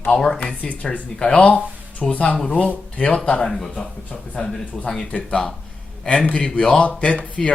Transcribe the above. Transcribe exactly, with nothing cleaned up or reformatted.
Our ancestors니까요. 조상으로 되었다라는 거죠. 그렇죠? 그 사람들은 조상이 됐다. And 그리고요. That fear.